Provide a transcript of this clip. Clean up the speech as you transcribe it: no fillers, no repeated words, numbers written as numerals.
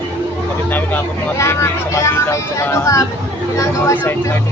Kapit namin kahapon mga TV, tsaka ilaw, tsaka mga design, tsaka ito.